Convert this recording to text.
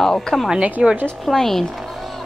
Oh, come on, Nick. You were just playing.